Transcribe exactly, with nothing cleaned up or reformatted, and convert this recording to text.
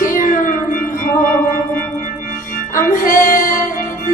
Can't hold. I'm heavy.